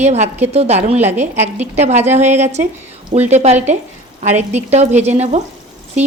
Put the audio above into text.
দিয়ে ভাত খেতেও দারুণ লাগে। একদিকটা ভাজা হয়ে গেছে, উল্টে পাল্টে আরেক দিকটাও ভেজে নেব।